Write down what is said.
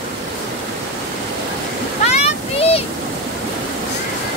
Papi!